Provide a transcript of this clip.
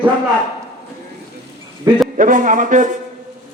এবং আমাদের।